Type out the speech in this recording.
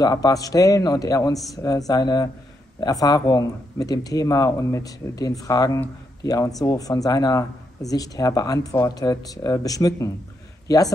Abbas stellen und er uns seine Erfahrung mit dem Thema und mit den Fragen, die er uns so von seiner Sicht her beantwortet, beschmücken. Die erste